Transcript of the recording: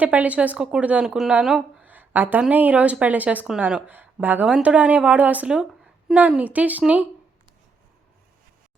పెళ్లి చేసుకోకూడదు అనుకున్నానో అతన్నే ఈరోజు పెళ్లి చేసుకున్నాను. భగవంతుడు అనేవాడు అసలు నా నితీష్ని.